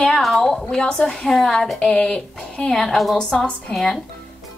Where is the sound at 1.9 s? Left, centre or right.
Left.